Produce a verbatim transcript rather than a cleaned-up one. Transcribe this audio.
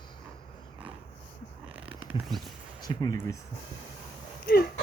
침 흘리고 있어.